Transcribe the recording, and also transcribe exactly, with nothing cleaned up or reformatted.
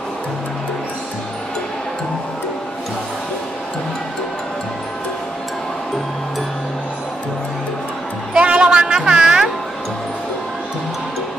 เจไอระวังนะคะ